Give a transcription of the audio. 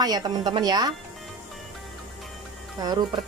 Ya teman-teman ya. Baru.